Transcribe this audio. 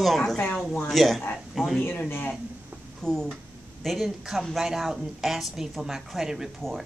Longer. I found one on the internet who they didn't come right out and ask me for my credit report.